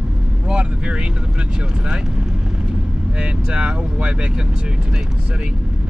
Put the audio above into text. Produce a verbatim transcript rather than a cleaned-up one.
Right at the very end of the peninsula today, and uh, all the way back into Dunedin City.